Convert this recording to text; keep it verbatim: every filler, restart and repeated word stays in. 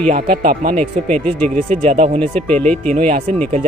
यहाँ का तापमान एक सौ पैंतीस डिग्री से ज्यादा होने से पहले ही तीनों यहाँ से निकल।